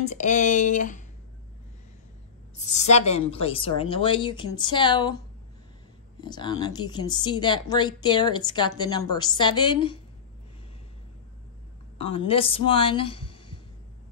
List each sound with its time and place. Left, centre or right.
0.0 s speech: left
2.5 s speech: left
6.2 s speech: centre
12.0 s speech: centre